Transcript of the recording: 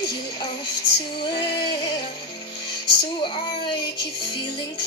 You love to wear, so I keep feeling.